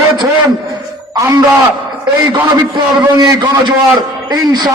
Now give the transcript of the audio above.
হয়েছেন। আমরা এই গণবিপ্লব এবং এই গণজোয়ার।